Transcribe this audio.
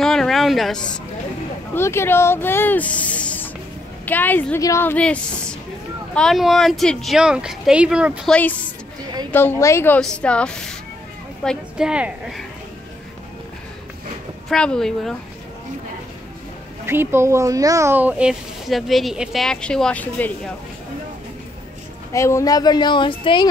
On around us. Look at all this. Guys, look at all this unwanted junk. They even replaced the Lego stuff like there. Probably will. People will know if they actually watch the video. They will never know a thing.